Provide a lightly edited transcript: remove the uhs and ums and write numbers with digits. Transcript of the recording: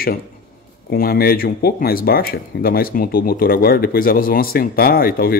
Com uma média um pouco mais baixa, ainda mais que montou o motor agora, depois elas vão assentar e talvez